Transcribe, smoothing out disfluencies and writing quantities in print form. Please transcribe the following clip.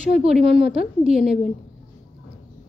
অবশ্যই পরিমাণ মতন দিয়ে নেবেন।